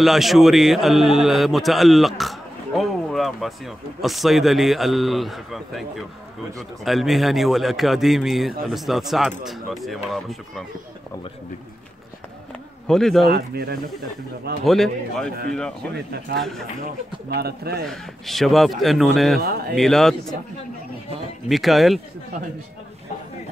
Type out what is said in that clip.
الآشوري المتألق، الصيدلي المهني والأكاديمي الأستاذ سعد. ܒܣܝܡܐ ܪܒܐ، شكرا. الله يخليك. ܗܘܠܝ ܕܘܝܕ. ܗܘܠܝ. الشباب ܕܐܢܘܢܐ، ميلاد، ميكائيل.